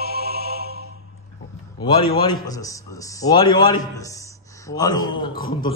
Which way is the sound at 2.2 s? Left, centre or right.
Centre.